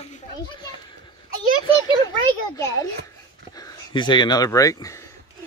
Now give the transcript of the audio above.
You're taking a break again. He's taking another break?